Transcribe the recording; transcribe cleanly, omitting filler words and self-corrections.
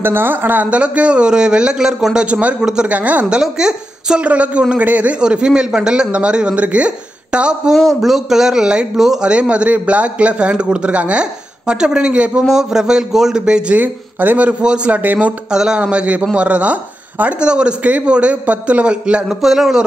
தான். ஆனால் அந்தளவுக்கு ஒரு வெள்ளை கலர் கொண்டு வச்ச மாதிரி கொடுத்துருக்காங்க. அந்தளவுக்கு சொல்கிற அளவுக்கு ஒன்றும் கிடையாது. ஒரு ஃபீமேல் பண்டல் இந்த மாதிரி வந்திருக்கு. டாப்பும் blue colour, light blue, அதே மாதிரி பிளாக்ல ஃபேண்ட் கொடுத்துருக்காங்க. மற்றபடி நீங்கள் எப்பவுமே profile gold page, அதே மாதிரி 4 ஸ்லாட் எமௌண்ட் அதெல்லாம் நமக்கு எப்பவும் வர்றதான். அடுத்ததாக ஒரு sky board 10 level இல்லை 30 லெவல்.